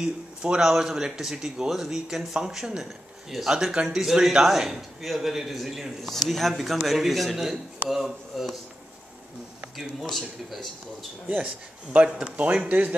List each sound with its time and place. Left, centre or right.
0.0 s a man's voice: centre
10.0 s a man's voice: centre
11.2 s a man's voice: right